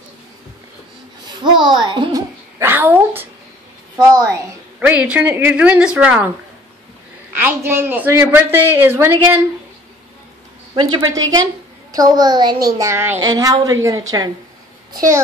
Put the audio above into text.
4. How old? 4. Wait, you're doing this wrong. I'm doing it. So your birthday is when again? When's your birthday again? October 29. And how old are you going to turn? 2.